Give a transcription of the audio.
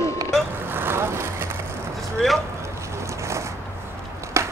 Is this real?